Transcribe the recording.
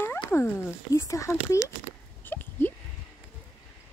Hello. You still hungry? Yeah, you.